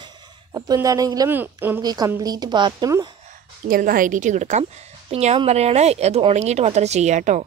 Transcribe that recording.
അപ്പോൾ എന്താണെങ്കിലും നമുക്ക് ഈ കംപ്ലീറ്റ് പാർട്ടും ഇങ്ങനെ ഒന്ന് ഹൈലൈറ്റ് ചെയ്ത് കൊടുക്കാം. അപ്പം ഞാൻ പറയുകയാണ് അത് ഉണങ്ങിയിട്ട് മാത്രം ചെയ്യുക കേട്ടോ.